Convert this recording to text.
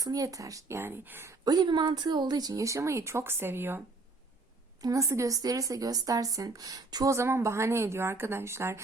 Yeter. Yani öyle bir mantığı olduğu için yaşamayı çok seviyor. Nasıl gösterirse göstersin. Çoğu zaman bahane ediyor arkadaşlar.